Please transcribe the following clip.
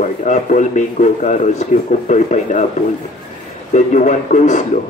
Apple, mango, carrots, cucumber, pineapple. Then you want coleslaw.